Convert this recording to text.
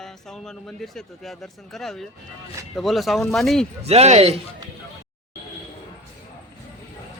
સાઉન્ડમાનું મંદિર છે, તો ત્યાં દર્શન કરાવીએ. તો બોલો સાઉન્ડમાની જય.